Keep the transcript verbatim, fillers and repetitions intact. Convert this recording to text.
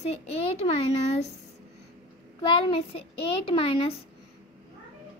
से eight minus twelve में से एट माइनस।